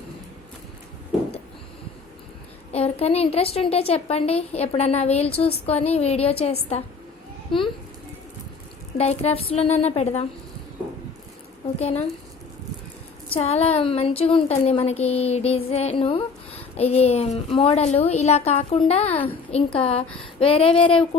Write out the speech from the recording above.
ఎవరికైనా ఇంట్రెస్ట్ ఉంటే చెప్పండి, ఎప్పుడన్నా వీలు చూసుకొని వీడియో చేస్తా. డైక్రాఫ్ట్స్లోనన్నా పెడదాం, ఓకేనా? చాలా మంచిగా ఉంటుంది మనకి ఈ డిజైను, ఇది మోడలు. ఇలా కాకుండా ఇంకా వేరే వేరే.